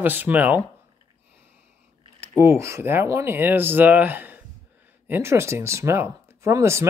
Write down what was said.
A smell. Oof, that one is interesting smell. From the smell,